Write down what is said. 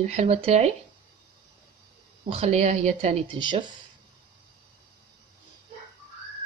الحلوة تاعي ونخليها هي تاني تنشف.